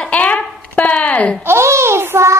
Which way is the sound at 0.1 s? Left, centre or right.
Left.